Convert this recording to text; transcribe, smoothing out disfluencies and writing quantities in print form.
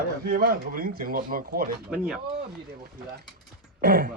พี่บ้างเขาได้ยินเสียงรถนอนโคตรเลย มันเงียบ โอ้มีแต่บักเขือ